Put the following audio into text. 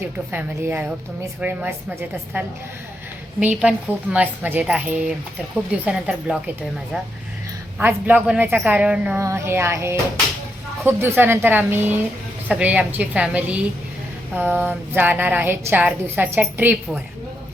YouTube family, I hope तुम्ही सगळे मस्त मजेत असाल. मी पण खूप मस्त मजेत आहे. तर खूप दिवसानंतर ब्लॉग येतो आहे माझा. आज ब्लॉग बनवायचं कारण हे आहे, खूप दिवसानंतर आम्ही सगळे आमची फॅमिली जाणार आहे 4 दिवसाच्या ट्रिपवर.